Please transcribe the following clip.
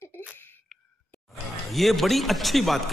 ये बड़ी अच्छी बात।